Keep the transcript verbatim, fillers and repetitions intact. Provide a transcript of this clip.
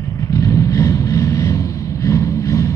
(no speech)